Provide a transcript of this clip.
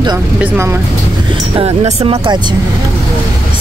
Без мамы. На самокате.